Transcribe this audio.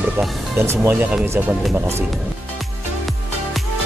Berkah, dan semuanya kami ucapkan terima kasih.